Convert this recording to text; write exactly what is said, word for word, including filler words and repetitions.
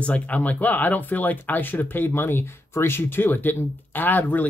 Like, I'm like, well, I don't feel like I should have paid money for issue two. It didn't add really.